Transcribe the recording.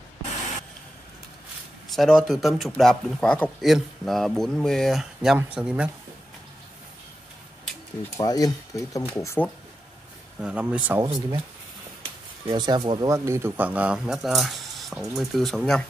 Xe đo từ tâm trục đạp đến khóa cọc yên là 45 cm. Từ khóa yên tới tâm cổ phốt là 56 cm. Thì xe phù hợp với bác đi từ khoảng mét 64 65.